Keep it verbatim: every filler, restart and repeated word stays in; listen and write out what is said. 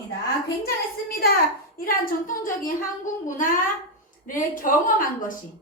굉장했습니다. 이러한 전통적인 한국 문화를 경험한 것이.